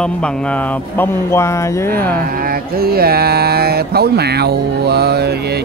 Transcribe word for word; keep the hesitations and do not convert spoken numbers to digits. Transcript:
Bằng bông hoa với à, cứ à, phối màu.